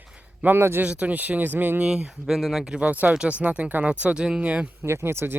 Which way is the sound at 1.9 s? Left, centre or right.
Centre.